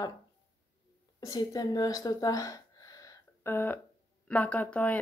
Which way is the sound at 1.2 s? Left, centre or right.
Left.